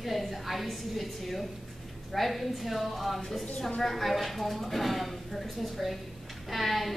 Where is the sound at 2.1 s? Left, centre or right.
Centre.